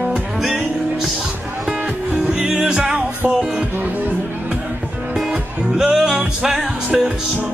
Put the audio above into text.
This is our fork in the road. Love's last episode.